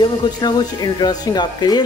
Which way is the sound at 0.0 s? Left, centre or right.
Centre.